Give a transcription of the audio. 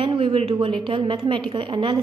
Then we will do a little mathematical analysis.